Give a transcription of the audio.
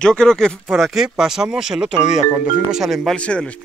Yo creo que por aquí pasamos el otro día, cuando fuimos al embalse del